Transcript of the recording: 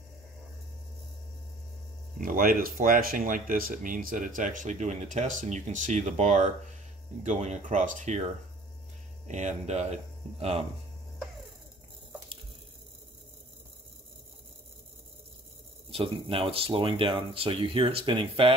When the light is flashing like this, it means that it's actually doing the test, and you can see the bar going across here. And so now it's slowing down. So you hear it spinning fast.